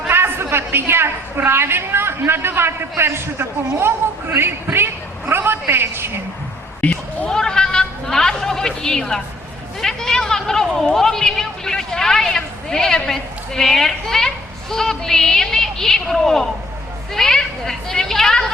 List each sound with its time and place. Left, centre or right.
0.1 s a woman's voice: right
6.8 s bleat: centre
9.8 s a child's voice: centre